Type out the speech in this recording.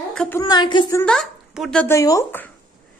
Kapının arkasında. Burada da yok.